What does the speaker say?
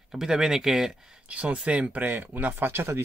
Capite bene che ci sono sempre una facciata di